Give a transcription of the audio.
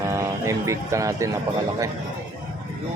Invicta natin, napakalaki.